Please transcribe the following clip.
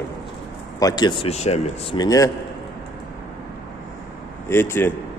Пакет с вещами с меня. Эти.